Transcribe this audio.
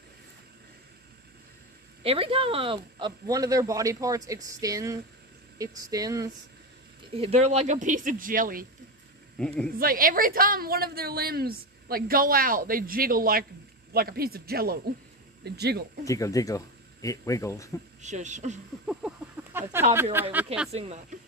Every time one of their body parts extends, they're like a piece of jelly. It's like every time one of their limbs like go out, they jiggle like a piece of Jello. They jiggle. Jiggle, jiggle. It wiggles. Shush. That's copyright. We can't sing that.